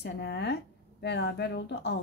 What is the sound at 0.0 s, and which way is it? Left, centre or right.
A woman's voice, left.